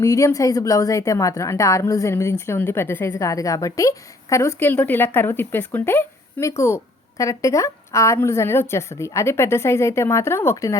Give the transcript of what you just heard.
Medium size blouse అయితే మాత్రం, అంటే ఆర్మ్ లూజ్ 8 ఇంచులు ఉంది, పెద్ద సైజు కాదు కాబట్టి కరువు స్కేల్ తోటి ఇలా కరువు తిప్పేసుకుంటే మీకు కరెక్ట్గా ఆర్మ్ లూజ్ అనేది వచ్చేస్తుంది. అదే పెద్ద సైజు అయితే మాత్రం 1.5.